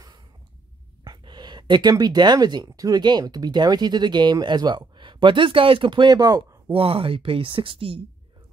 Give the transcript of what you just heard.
It can be damaging to the game. It can be damaging to the game as well. But this guy is complaining about, why pay 60?